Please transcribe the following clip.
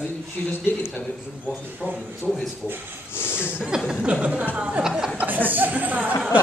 She just did it and it wasn't a problem. It's all his fault.